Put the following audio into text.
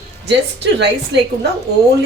Just rice లేకుండా only.